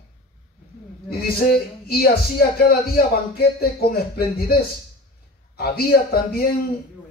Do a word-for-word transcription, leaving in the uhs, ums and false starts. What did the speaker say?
Y dice, y hacía cada día banquete con esplendidez. Había también